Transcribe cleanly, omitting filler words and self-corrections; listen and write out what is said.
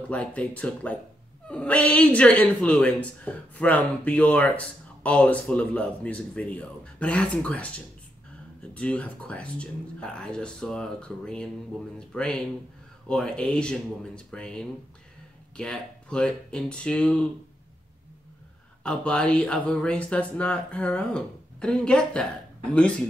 Like they took like major influence from Björk's All Is Full of Love music video. But I had some questions. I do have questions. I just saw a Korean woman's brain or an Asian woman's brain get put into a body of a race that's not her own. I didn't get that. Lucy.